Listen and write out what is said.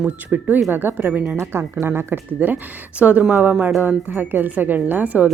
ಮುಚ್ಚಿಬಿಟ್ಟು ಇವಾಗ ಪ್ರವೀಣಣ್ಣ ಕಂಕಣನ ಕಟ್ತಿದ್ದಾರೆ. ಸೋದ್ರ ಮಾವ ಮಾಡುವಂತಹ ಕೆಲಸಗಳನ್ನ ಸೋದರ.